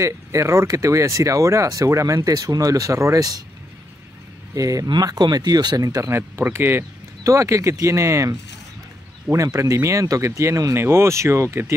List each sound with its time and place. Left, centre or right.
0.0 s speech: right
2.3 s speech: right
4.6 s speech: right
4.8 s speech: right
5.8 s speech: right
6.0 s speech: right
7.2 s speech: right
9.3 s speech: right